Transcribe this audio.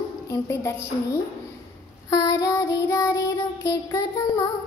என் பேர் தர்ஷினி. ஆராரிராரிரோ கேட்குதம்மா.